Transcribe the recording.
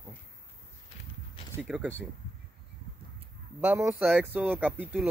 Sí, creo que sí. Vamos a Éxodo capítulo